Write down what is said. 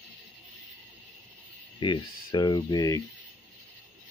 He is so big.